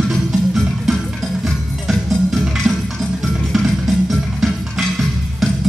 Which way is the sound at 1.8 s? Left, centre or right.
Centre.